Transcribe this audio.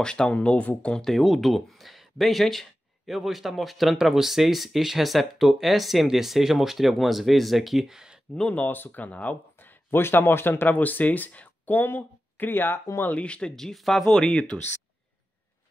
Postar um novo conteúdo. Bem, gente, eu vou estar mostrando para vocês este receptor SMDC, já mostrei algumas vezes aqui no nosso canal. Vou estar mostrando para vocês como criar uma lista de favoritos.